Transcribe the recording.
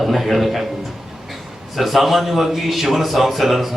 ಅದನ್ನ ಹೇಳಬೇಕಾಗಿ ಬಂತು. ಸರ್, ಸಾಮಾನ್ಯವಾಗಿ ಶಿವನ ಸಾಂಗ್ಸ್ ಎಲ್ಲ.